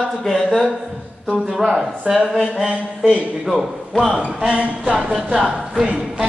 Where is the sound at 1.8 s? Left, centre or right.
Centre.